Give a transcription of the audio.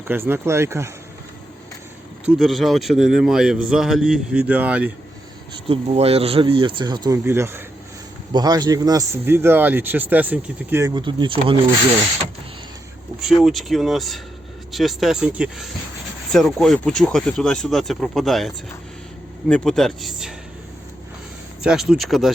Якась наклейка. Тут ржавчини немає взагалі в ідеалі. Що тут буває, ржавіє в цих автомобілях. Багажник в нас в ідеалі, чистесенький, такий, якби тут нічого не ложили. Обшивочки у нас чистесенькі. Це рукою почухати туди-сюди, це пропадає. Це не потертість. Ця штучка.